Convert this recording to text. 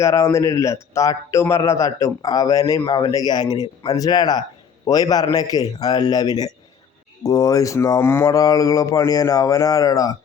കയറാൻ വന്നിട്ടില്ല, തട്ടും പറഞ്ഞാൽ തട്ടും അവനെയും അവന്റെ ഗ്യാങ്ങിനെയും. മനസ്സിലായടാ? പോയി പറഞ്ഞേക്ക്. അല്ല പിന്നെ ഗോയ്സ്, നമ്മുടെ ആളുകളെ പണിയാൻ അവനാരടാ?